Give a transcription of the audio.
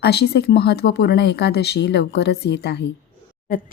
अशीच एक महत्त्वपूर्ण एकादशी लवकरच येत आहे.